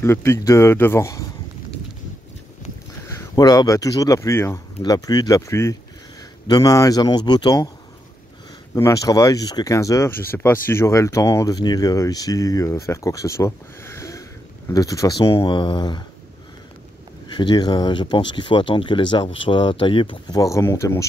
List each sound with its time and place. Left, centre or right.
0.0 s speech: centre
3.1 s speech: centre
8.7 s speech: centre
17.4 s speech: centre